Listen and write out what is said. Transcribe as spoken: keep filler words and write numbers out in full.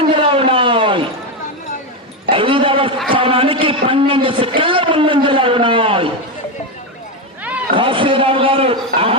ముందంజలో ఉన్నాయి. ఐదవ స్థానానికి పన్నెండు సెకండ్ల ముందంజలో ఉన్నాయి. కాశీరావు గారు.